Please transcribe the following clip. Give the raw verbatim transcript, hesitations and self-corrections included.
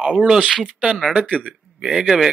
அவ்வளோ ஸ்விஃப்டா நடக்குது, வேக வேக.